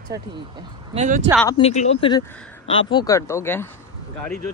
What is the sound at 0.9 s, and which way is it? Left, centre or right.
Speech, right.